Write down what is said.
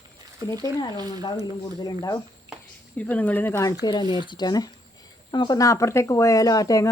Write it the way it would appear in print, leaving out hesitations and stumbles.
പിന്നെ തേന് നല്ലോണം ഉണ്ടാവും, ഇതിലും കൂടുതലുണ്ടാവും. ഇതിപ്പോൾ നിങ്ങളിന്ന് കാണിച്ചു തരാമെന്ന് വിചാരിച്ചിട്ടാണ്. നമുക്കൊന്ന് അപ്പുറത്തേക്ക് പോയാലോ ആ തേങ്ങ.